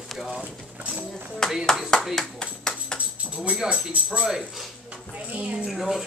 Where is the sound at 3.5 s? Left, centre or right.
Centre.